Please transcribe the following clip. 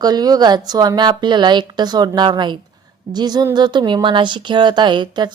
कलियुगात स्वामी आपल्याला एकटं सोडणार नाहीत. जी झुंज तुम्ही मनाशी खेळत आहे त्या.